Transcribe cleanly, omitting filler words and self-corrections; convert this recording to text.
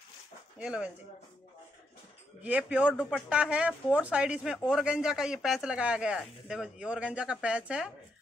ये लो बहन जी, ये प्योर दुपट्टा है, फोर साइड इसमें ऑर्गेंजा का ये पैच लगाया गया है। देखो जी, ऑर्गेंजा का पैच है।